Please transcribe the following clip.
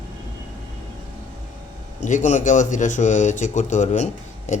যে কোনো capacitor check করতে পারবেন। এটা।